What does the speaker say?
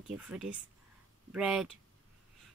Thank you for this bread.